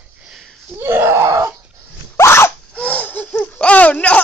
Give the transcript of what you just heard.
Oh no!